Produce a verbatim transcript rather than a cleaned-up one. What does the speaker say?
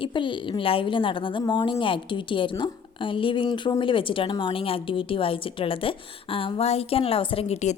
ഇപ്പം ലൈവിൽ നടന്നത് മോർണിംഗ് ആക്ടിവിറ്റി ആയിരുന്നു. ലിവിങ് റൂമിൽ വെച്ചിട്ടാണ് മോർണിംഗ് ആക്ടിവിറ്റി വായിച്ചിട്ടുള്ളത്. വായിക്കാനുള്ള അവസരം കിട്ടിയത്.